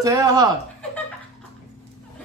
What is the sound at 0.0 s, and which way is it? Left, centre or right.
Speech, centre.